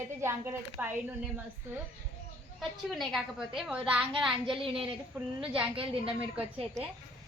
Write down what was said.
అయితే జాంకాయలు అయితే పైన ఉన్నాయి, మస్తు పచ్చిగా ఉన్నాయి. కాకపోతే రాగానే అంజలి నేనైతే ఫుల్ జాంకాయలు తిన్నాం మీదకి వచ్చి అయితే.